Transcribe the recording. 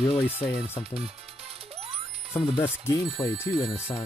Really saying something. Some of the best gameplay, too, in a Sonic.